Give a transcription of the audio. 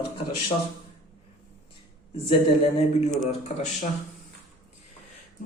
Arkadaşlar. Zedelenebiliyor arkadaşlar.